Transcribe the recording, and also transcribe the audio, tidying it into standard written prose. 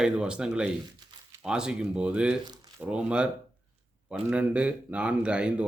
5 வசனங்களை வாசிக்கும்போது ரோமர் 12:4-5.